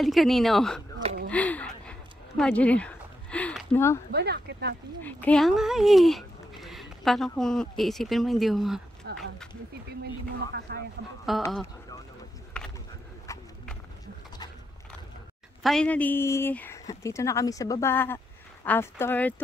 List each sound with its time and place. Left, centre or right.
0.0 s speech: centre
1.3 s a sound: centre
4.1 s speech: right
5.0 s speech: centre
9.1 s speech: right
10.7 s speech: right
11.4 s speech: centre
13.3 s horse: centre
15.6 s a woman's voice: centre